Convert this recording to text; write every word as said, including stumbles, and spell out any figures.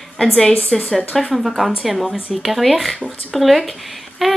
En zij is dus uh, terug van vakantie en morgen zie ik haar weer. Wordt super leuk.